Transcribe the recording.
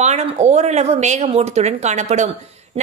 வானம் ஓரளவு மேகமூட்டத்துடன் காணப்படும்.